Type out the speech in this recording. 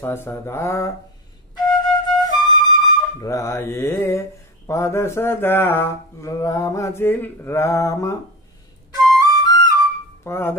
సదా రాయే పద సదా రామజిల్ రామ పద.